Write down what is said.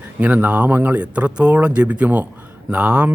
ഇങ്ങനെ നാമങ്ങൾ എത്രത്തോളം ജപിക്കുമോ നാം.